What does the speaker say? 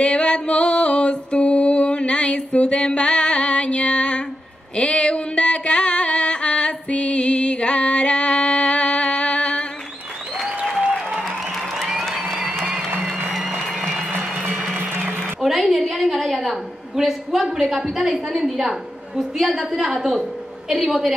Bat moztu nahi zuten baina, ehundaka hazi gara. Orain herriaren garaia da, gure eskuak gure kapitala izanen dira, guztia aldatzera gatoz, herri boterea.